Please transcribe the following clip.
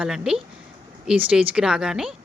ఈ స్టేజ్కి రాగానే.